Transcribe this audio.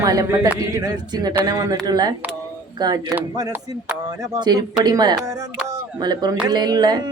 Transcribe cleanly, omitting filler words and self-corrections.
മലമ്മ തട്ടിയിട്ട് തിരിച്ചിങ്ങോട്ട് തന്നെ വന്നിട്ടുള്ള കാറ്റാണ്. ചെരുപ്പടി മല, മലപ്പുറം ജില്ലയിലുള്ള.